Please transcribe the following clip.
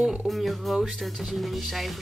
Om je rooster te zien en je cijfers.